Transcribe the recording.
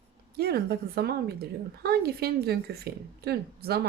Yarın, bakın zaman bildiriyorum. Hangi film? Dünkü film. Dün zaman.